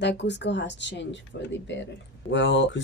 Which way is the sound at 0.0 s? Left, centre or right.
Left.